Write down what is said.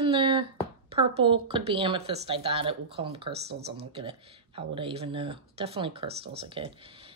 In there, purple, could be amethyst. I got it. We'll call them crystals. I'm not gonna, how would I even know? Definitely crystals, okay.